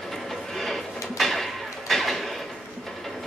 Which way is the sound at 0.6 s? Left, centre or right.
Centre.